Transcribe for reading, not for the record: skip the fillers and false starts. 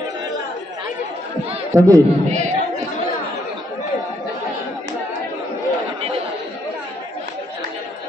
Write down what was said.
தம்பி.